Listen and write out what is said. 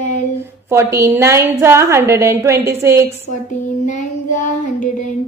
14 nines are 126. 14 nines are 100.